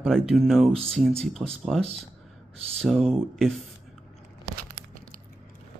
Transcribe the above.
But I do know C and C++. So if